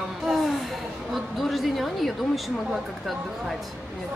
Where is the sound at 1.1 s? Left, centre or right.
Centre.